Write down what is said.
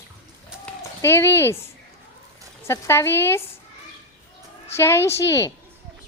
23, 27, 86.